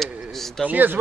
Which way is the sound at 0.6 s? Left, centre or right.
Right.